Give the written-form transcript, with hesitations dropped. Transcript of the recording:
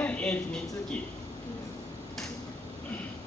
Is Mitsuki.